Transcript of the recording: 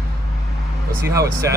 You'll see how it sat.